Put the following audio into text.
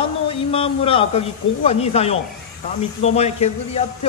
今村赤木、ここが234。さあ三つどもえ削り合って。